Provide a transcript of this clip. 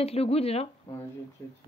Le goût déjà. Ouais, j'ai.